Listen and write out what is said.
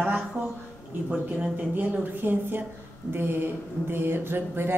Trabajo y porque no entendía la urgencia de recuperar.